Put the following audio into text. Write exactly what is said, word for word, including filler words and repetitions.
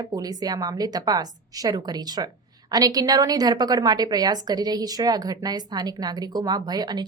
પોલીસે આ મામલે તપાસ શરૂ કરી છે અને કિન્નરોની ધરપકડ માટે પ્રયાસ કરી રહી છે. આ ઘટનાએ સ્થાનિક નાગરિકોમાં ભય અને